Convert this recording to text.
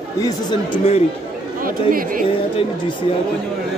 Hii sasa ni turmeric. Hata hii ni juice yake.